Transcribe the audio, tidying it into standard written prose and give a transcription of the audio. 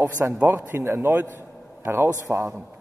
Auf sein Wort hin erneut herausfahren.